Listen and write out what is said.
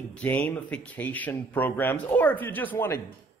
Gamification programs, or if you just want to